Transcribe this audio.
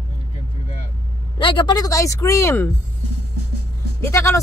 You can do that. Nay, kapalit og ice cream. Dita ka.